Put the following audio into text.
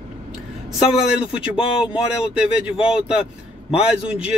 Salve, galera do futebol, Morello TV de volta. Mais um dia.